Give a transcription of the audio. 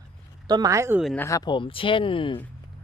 ต้นไม้อื่นนะครับผมเช่น